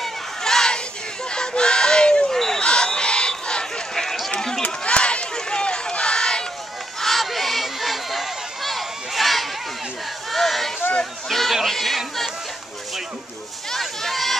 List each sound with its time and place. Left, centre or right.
0.0 s crowd: centre
1.3 s fowl: centre
2.3 s basketball bounce: centre
2.6 s crowd: centre
3.9 s run: centre
4.6 s run: left
7.0 s crowd: centre
10.3 s a sound: centre
13.7 s children playing: centre